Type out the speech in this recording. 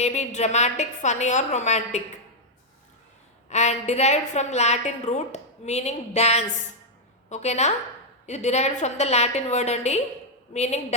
Be dramatic, funny or romantic and derived from Latin root meaning dance. ఓకేనా? ఇది derived from the Latin word అండి, meaning.